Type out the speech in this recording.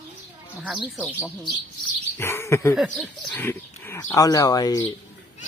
มหามิโศกบ่ฮู้ เอาแล้วไอ้